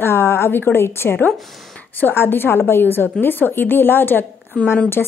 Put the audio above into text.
అవి కూడా ఇచ్చారు. సో అది చాలా బాగా యూజ్ అవుతుంది. సో ఇది ఇలా మనం జస్ట్